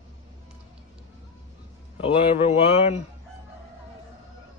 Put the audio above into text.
Hello everyone.